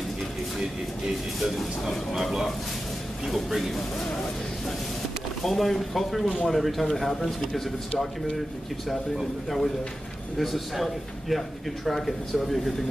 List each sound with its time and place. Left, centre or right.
3.4 s a man's voice: centre
5.4 s a man's voice: centre
8.8 s a man's voice: centre